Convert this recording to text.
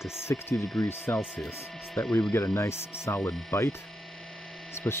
to 60 degrees Celsius. So that way we get a nice solid bite, especially.